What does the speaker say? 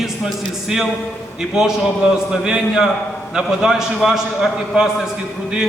Міцності сил і Божого благословення на подальші ваші архіпастирські труди.